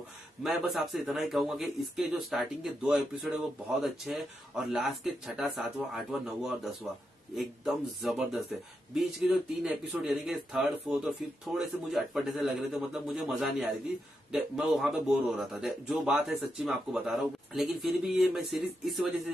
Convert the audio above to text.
मैं बस आपसे इतना ही कहूंगा कि इसके जो स्टार्टिंग के 2 एपिसोड है वो बहुत अच्छे हैं और लास्ट के छठा, सातवां, आठवां, नौवां और 10वां एकदम जबरदस्त है। बीच के जो 3 एपिसोड यानी कि थर्ड, फोर्थ और फिफ्थ थोड़े से मुझे अटपटे से लग रहे थे, मतलब मुझे मजा नहीं आ रही थी, मैं वहां पे बोर हो रहा था। जो बात है सच्ची मैं आपको बता रहा हूँ। लेकिन फिर भी ये मैं सीरीज इस वजह से।